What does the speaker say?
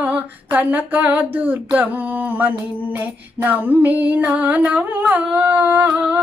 Kanaka Durgamma Ninne నమ్మినానమ్మా.